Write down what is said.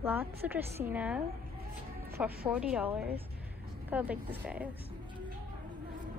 Lots of Dracaena for $40. Look how big this guy is.